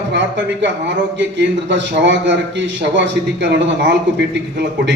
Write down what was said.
ಪ್ರಾಥಮಿಕ ಆರೋಗ್ಯ ಕೇಂದ್ರದ ಶವಾಗಾರಕ್ಕೆ ಶವ ಶೀತೀಕರಣದ 4 ಪೆಟ್ಟಿಗೆಗಳ ಕೊಡಿ.